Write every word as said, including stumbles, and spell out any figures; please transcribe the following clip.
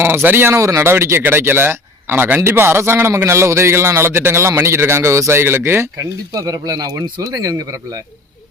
சரியான ஒரு நடவடிக்கை கிடைக்கல. ஆனால் கண்டிப்பாக அரசாங்கம் நமக்கு நல்ல உதவிகள்லாம் நலத்திட்டங்கள்லாம் பண்ணிக்கிட்டு இருக்காங்க விவசாயிகளுக்கு. கண்டிப்பாக பிறப்பில் நான் ஒன்று சொல்கிறேங்க பிறப்பில்.